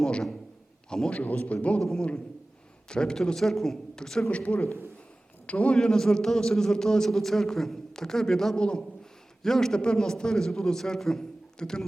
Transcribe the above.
Допоможе. А може, Господь Бог допоможе. Треба піти до церкви. Так церква ж поряд. Чого я не звертався, не звертався до церкви? Така біда була. Я ж тепер на старість йду до церкви. Дитину.